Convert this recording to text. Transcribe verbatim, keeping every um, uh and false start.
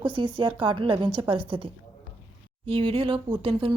CCR కార్డులు లభించే పరిస్థితి. ఈ వీడియోలో పూర్తి ఇన్ఫర్మేషన్.